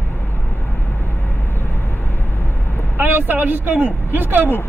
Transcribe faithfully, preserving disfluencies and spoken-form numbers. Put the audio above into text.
Allez, on s'arrête jusqu'au bout, jusqu'au bout.